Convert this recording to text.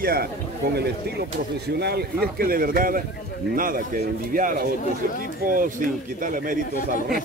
Con el estilo profesional, y es que de verdad nada que envidiar a otros equipos sin quitarle méritos al resto.